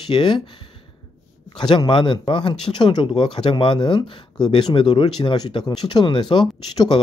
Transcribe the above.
시에 가장 많은 한 7,000원 정도가 가장 많은 그 매수 매도를 진행할 수 있다. 그럼 7,000원에서 시초가가.